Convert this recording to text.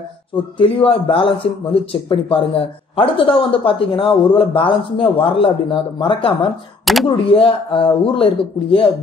So தெளிவாக பேலன்ஸும் வந்து check பண்ணி பாருங்க. அடுத்ததாக வந்து பார்த்தீங்கன்னா ஒருவேளை பேலன்ஸுமே வரல அப்படின்னா மறக்காம உங்களுடைய ஊரில் இருக்கக்கூடிய